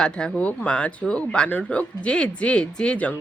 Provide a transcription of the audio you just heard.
গাধা হোক, মাছ হোক, বানর হোক, যে যে যে জঙ্গল।